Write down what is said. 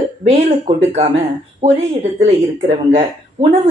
வேலை கொடுக்காம ஒரே இடத்துல இருக்கிறவங்க, உணவு.